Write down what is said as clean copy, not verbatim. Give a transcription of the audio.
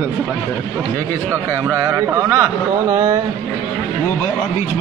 देखिए इसका कैमरा यार, हटाओ ना। कौन है वो बीच।